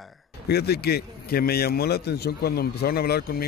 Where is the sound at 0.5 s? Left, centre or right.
Left.